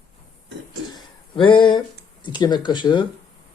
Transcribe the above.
Ve 2 yemek kaşığı.